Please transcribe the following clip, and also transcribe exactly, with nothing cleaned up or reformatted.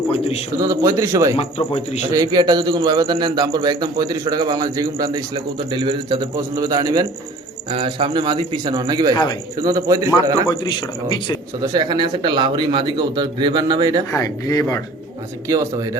পঁয়ত্রিশশো। শুধুমাত্র পঁয়ত্রিশশো ভাই? মাত্র পঁয়ত্রিশশো। আচ্ছা, এই পেয়ারটা যদি কোনো ভাই নেন, দাম পড়বে একদম পঁয়ত্রিশশো টাকা। বাংলাদেশ যে কোনো প্রান্তে ইসলা কবুতর ডেলিভারি, যাদের পছন্দ হবে তারা নেবেন। আহ, সামনে মাদি, পিছনে নর, নাকি ভাই? হ্যাঁ ভাই। শুধুমাত্র পঁয়ত্রিশশো টাকা না? মাত্র পঁয়ত্রিশশো টাকা, বিগ সাইজ। তো দর্শক, এখানে আছে একটা লাহোরি মাদি কবুতর, গ্রেভার না ভাই এটা? হ্যাঁ, গ্রেবার। আচ্ছা, কি অবস্থা ভাই এটা?